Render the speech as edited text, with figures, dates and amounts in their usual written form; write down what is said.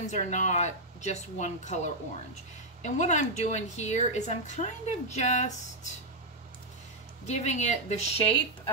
Are not just one color orange. And what I'm doing here is I'm kind of just giving it the shape.